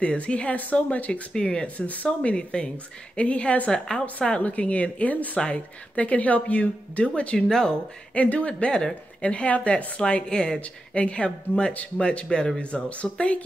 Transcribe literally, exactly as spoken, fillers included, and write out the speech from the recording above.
Is he has so much experience in so many things, and he has an outside looking in insight that can help you do what you know and do it better and have that slight edge and have much, much better results. So thank